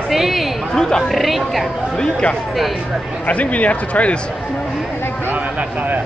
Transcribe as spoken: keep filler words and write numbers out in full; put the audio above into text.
Sí. Fruta. Rica. Rica. Sí. I think we have to try this.